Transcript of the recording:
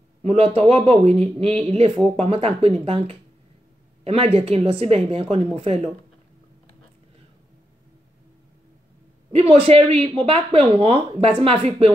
Mo lọ tọwọ́ bọ̀wé ní ilé ìfowópamọ́ tá à ń pè ní báǹkì. Ẹ má jẹ́ kí n lọ síbẹ̀, ibẹ̀ yẹn kọ́ ni mo fẹ́ lọ. Bí mo ṣe rí i, mo bá pè wọ́n. Ìgbà tí màá fi pè.